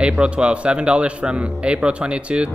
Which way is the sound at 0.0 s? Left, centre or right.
Centre.